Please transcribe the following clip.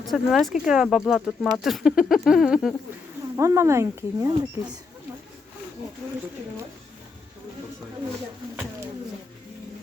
Це не знаєш, скільки бабла тут мати. Он маленький, ні, якийсь.